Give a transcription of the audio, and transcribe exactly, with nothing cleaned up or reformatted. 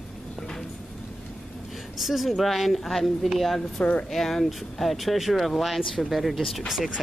Susan Bryan, I'm videographer and uh, treasurer of Alliance for Better District six.